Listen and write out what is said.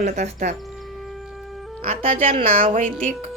असतात. आता ज्यांना वैदिक.